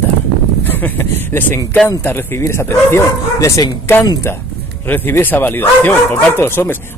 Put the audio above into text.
Les encanta recibir esa atención, les encanta recibir esa validación por parte de los hombres.